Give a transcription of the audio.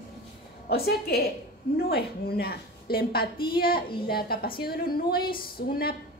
O sea que no es una, la empatía y la capacidad de duelo no es una